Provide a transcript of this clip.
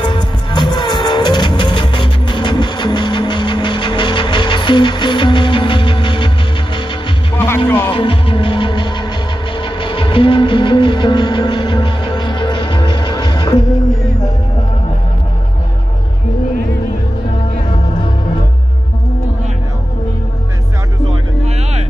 Fuck off. That sound designer. I know.